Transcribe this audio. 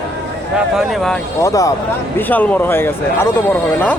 দাঁত হয়নি ভাই। অদাঁত, বিশাল বড় হয়ে গেছে, আরো তো বড় হবে না?